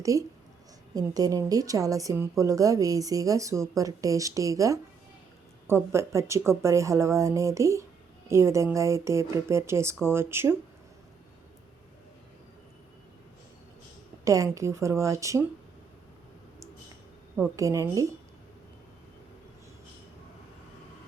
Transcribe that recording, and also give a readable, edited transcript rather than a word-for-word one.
ఇంతేనండి, చాలా సింపుల్గా, ఈజీగా, సూపర్ టేస్టీగా పచ్చి కొబ్బరి హల్వా అనేది ఈ విధంగా అయితే ప్రిపేర్ చేసుకోవచ్చు. Thank you for watching. ఓకేనండి.